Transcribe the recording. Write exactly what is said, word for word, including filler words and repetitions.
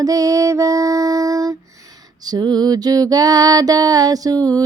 ದೇವ. ಸೂಜುಗಾದ. ಸೂ.